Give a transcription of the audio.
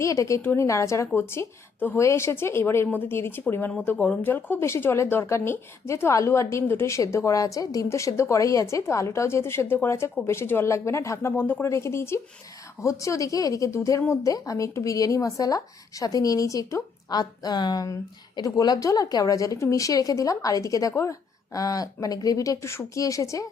এটাকে একটুখানি নাড়াচাড়া করছি, তো হয়ে এসেছে। এবার এর মধ্যে দিয়ে দিচ্ছি পরিমাণ মতো গরম জল। খুব বেশি জলের দরকার নেই, যেহেতু আলু আর ডিম দুটোই সেদ্ধ করা আছে। ডিম তো সেদ্ধ করাই আছে, তো আলুটাও যেহেতু সেদ্ধ করা আছে খুব বেশি জল লাগবে না। ঢাকনা বন্ধ করে রেখে দিয়েছি। হচ্ছে ওদিকে, এদিকে দুধের মধ্যে আমি একটু বিরিয়ানি মশলা সাথে নিয়ে নিয়েছি, একটু গোলাপ জল আর কেওড়া জল একটু মিশিয়ে রেখে দিলাম। আর এদিকে দেখো মানে গ্রেভিটা একটু শুকিয়ে এসেছে।